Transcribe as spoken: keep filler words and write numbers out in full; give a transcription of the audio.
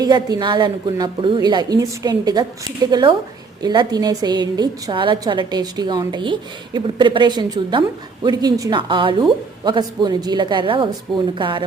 తినాలనుకున్నప్పుడు ఇలా ఇన్స్టెంట్గా చిటికలో ఇలా తినేసేయండి, చాలా చాలా టేస్టీగా ఉంటాయి. ఇప్పుడు ప్రిపరేషన్ చూద్దాం. ఉడికించిన ఆలు, ఒక స్పూను జీలకర్ర, ఒక స్పూను కారం.